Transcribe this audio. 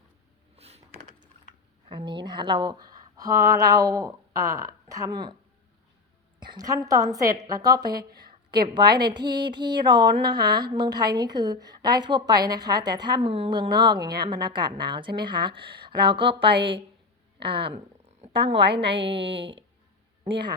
อันนี้นะคะเราพอเรา ทำ ขั้นตอนเสร็จแล้วก็ไปเก็บไว้ในที่ที่ร้อนนะคะ เมืองไทยนี่คือได้ทั่วไปนะคะ แต่ถ้าเมืองนอกอย่างเงี้ยมันอากาศหนาวใช่ไหมคะ เราก็ไป ตั้งไว้ใน นี่ค่ะ